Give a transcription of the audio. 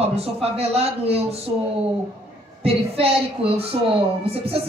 Eu sou favelado, eu sou periférico, eu sou... Você precisa se